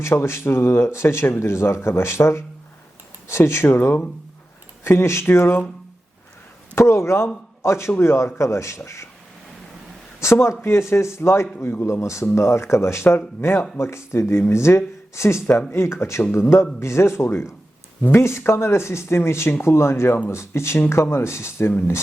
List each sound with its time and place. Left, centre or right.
0.0 s speech: left
6.7 s speech: left
10.2 s speech: left
13.1 s speech: left
13.7 s speech: left